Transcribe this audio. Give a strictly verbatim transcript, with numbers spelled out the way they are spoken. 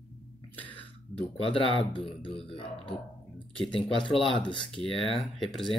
Do quadrado, do, do, do, que tem quatro lados, que é representa.